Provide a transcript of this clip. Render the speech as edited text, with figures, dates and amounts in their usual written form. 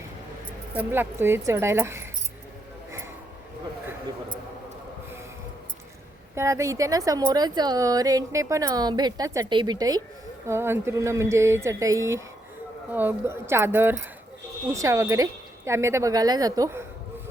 दम लागतोय चढायला. तर आता इथे ना समोरच रेंटने पण भेटतात चटई बिटई, अंथरुणं म्हणजे चटई, चादर, उषा वगैरे. ते आम्ही आता बघायला जातो.